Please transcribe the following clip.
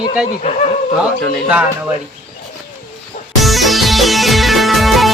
કહી દીધું. તો વાંધો નહીં. તાન વળી.